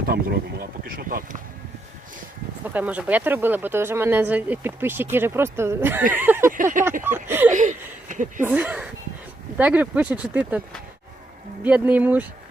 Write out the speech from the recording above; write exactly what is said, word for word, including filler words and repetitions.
Там зробимо, а поки що так. Слухай, може, бо я то робила, бо то вже мене за- підписчики вже просто так же пишуть, що ти тут бідний муж.